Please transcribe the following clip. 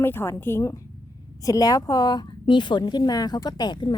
ไม่ถอนทิ้ง เสร็จแล้วพอมีฝนขึ้นมาเขาก็แตกขึ้นมา